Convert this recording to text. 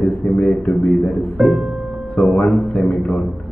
Is immediate to B, that is C. So one semitone.